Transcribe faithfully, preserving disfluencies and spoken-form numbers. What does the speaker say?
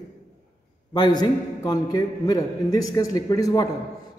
by using concave mirror. In this case, liquid is water.